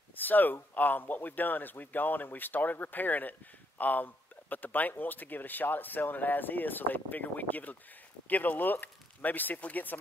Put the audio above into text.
So what we've done is we've gone and we've started repairing it, but the bank wants to give it a shot at selling it as is, so they figured we'd give it a look, maybe see if we get some.